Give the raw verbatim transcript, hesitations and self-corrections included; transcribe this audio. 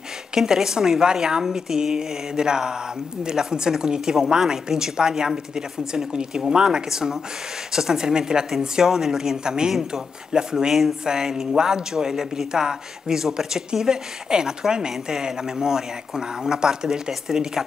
Che interessano i vari ambiti della, della funzione cognitiva umana, i principali ambiti della funzione cognitiva umana, che sono sostanzialmente l'attenzione, l'orientamento, mm-hmm. la fluenza, il linguaggio e le abilità visuo-percettive e naturalmente la memoria. Ecco, una, una parte del test è dedicata